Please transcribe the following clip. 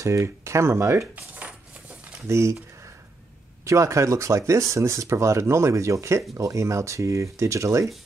To camera mode. The QR code looks like this, and this is provided normally with your kit or emailed to you digitally.